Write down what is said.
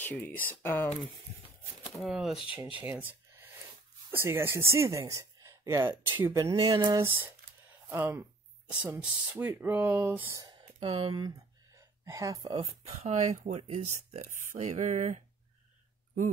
Cuties. Well, let's change hands so you guys can see things. I got two bananas, some sweetrolls, half of pie. What is that flavor? Ooh.